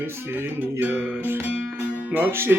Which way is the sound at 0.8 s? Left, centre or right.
Right.